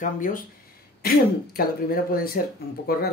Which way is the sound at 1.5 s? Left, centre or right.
Left.